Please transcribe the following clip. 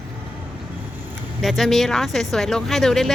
เดี๋ยวจะมีล้อสวยๆลงให้ดูเรื่อยๆ